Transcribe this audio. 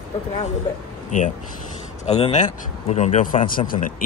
Broken out a little bit. Yeah. Other than that, we're going to go find something to eat.